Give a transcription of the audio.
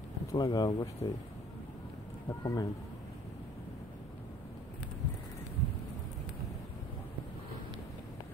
Muito legal, gostei. Recomendo.